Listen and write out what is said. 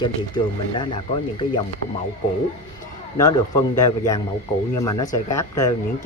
Trên thị trường mình đó là có những cái dòng mẫu cũ, nó được phân theo vàng mẫu cũ nhưng mà nó sẽ gáp theo những.